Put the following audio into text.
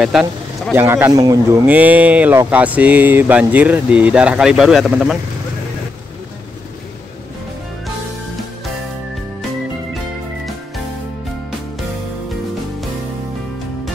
Wetan yang akan mengunjungi lokasi banjir di daerah Kalibaru ya teman-teman.